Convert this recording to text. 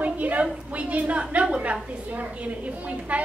You know, we did not know about this in the beginning. If we had.